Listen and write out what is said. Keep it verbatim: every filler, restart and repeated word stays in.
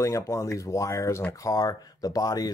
Up on these wires in a car, the body.